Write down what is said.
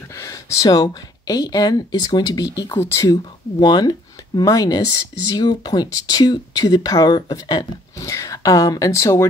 So AN is going to be equal to 1 minus 0.2 to the power of n. And so we're